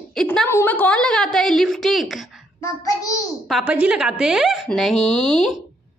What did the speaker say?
इतना मुंह में कौन लगाता है लिपस्टिक? पापा जी। पापा जी लगाते? नहीं।